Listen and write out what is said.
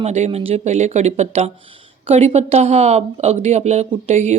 मध्ये म्हणजे पहिले कढीपत्ता. कढीपत्ता हा अगदी आपल्याला कुठेही.